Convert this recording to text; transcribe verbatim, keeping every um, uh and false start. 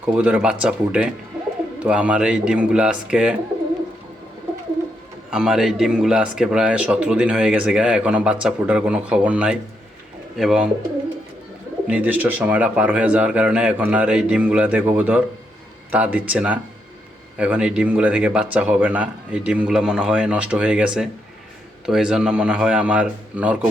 কবুতরের বাচ্চা ফুটে। তো আমার এই ডিমগুলো আজকে আমার এই ডিমগুলো আজকে প্রায় সতেরো দিন হয়ে গেছে গা, এখনও বাচ্চা ফোটার কোনো খবর নাই এবং নির্দিষ্ট সময়টা পার হয়ে যাওয়ার কারণে এখন আর এই ডিমগুলাতে কবুতর তা দিচ্ছে না। এখন এই ডিমগুলো থেকে বাচ্চা হবে না, এই ডিমগুলো মনে হয় নষ্ট হয়ে গেছে। তো এই জন্য মনে হয় আমার নর।